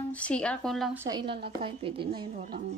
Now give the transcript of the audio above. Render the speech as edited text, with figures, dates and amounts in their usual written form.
CR ko lang sa ilalagay. Pwede na yun. Walang.